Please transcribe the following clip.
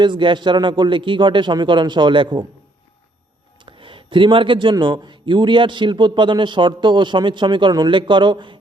Gas চালনা করলে কি ঘটে সমীকরণ সহ লেখো। 3 মার্কের জন্য ইউরিয়ার শিল্প উৎপাদনের শর্ত ও সমিত সমীকরণ উল্লেখ করো।